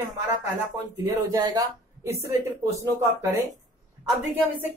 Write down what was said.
हमारा पहला point clear हो जाएगा। इससे रिलेटेड क्वेश्चनों को आप करें। अब देखिए हम इसे